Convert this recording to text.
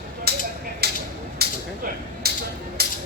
Okay.